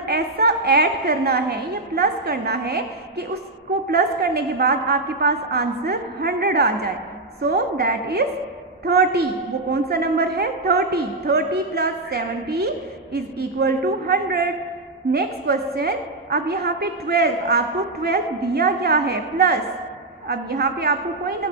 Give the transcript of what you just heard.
ऐसा ऐड करना है या प्लस करना है कि उसको प्लस करने के बाद आपके पास आंसर 100 आ जाए। So that is 30। वो कौन सा नंबर है? 30। 30 plus 70 is equal to 100। Next question, अब यहाँ पे 12, आपको 12 दिया गया है, प्लस, अब यहाँ पे आपको कोई